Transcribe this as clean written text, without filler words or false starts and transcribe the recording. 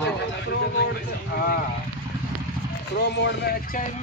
Pro mode, हाँ, pro mode में अच्छा है।